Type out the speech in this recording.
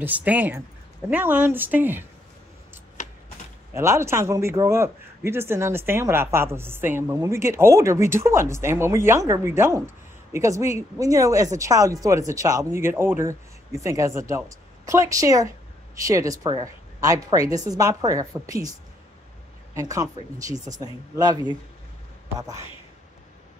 Understand. But now I understand. A lot of times when we grow up, we just didn't understand what our fathers were saying. But when we get older, we do understand. When we're younger, we don't. Because as a child, you thought as a child. When you get older, you think as an adult. Click, share, share this prayer. I pray. This is my prayer for peace and comfort in Jesus' name. Love you. Bye-bye.